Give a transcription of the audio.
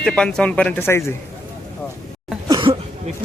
ते 55 पर्यंत साईज आहे.